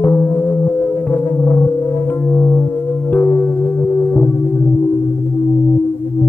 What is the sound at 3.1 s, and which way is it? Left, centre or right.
Music, left.